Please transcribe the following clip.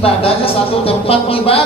Ibadahnya satu tempat ibadah.